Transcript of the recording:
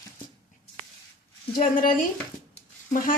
Generally.